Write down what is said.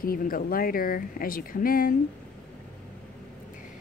Can even go lighter as you come in.